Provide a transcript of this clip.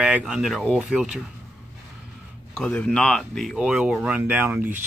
Rag under the oil filter, because if not, the oil will run down on these.